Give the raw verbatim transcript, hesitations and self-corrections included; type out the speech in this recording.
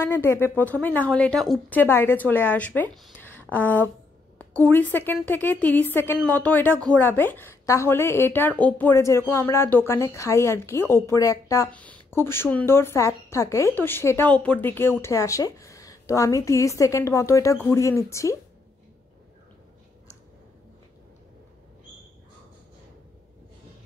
দেবে প্রথমে, না হলে এটা উপচে বাইরে চলে আসবে। কুড়ি সেকেন্ড থেকে তিরিশ সেকেন্ড মতো এটা ঘোরাবে, তাহলে এটার ওপরে যেরকম আমরা দোকানে খাই আর কি, ওপরে একটা খুব সুন্দর ফ্যাট থাকে, তো সেটা ওপর দিকে উঠে আসে। তো আমি তিরিশ সেকেন্ড মতো এটা ঘুরিয়ে নিচ্ছি।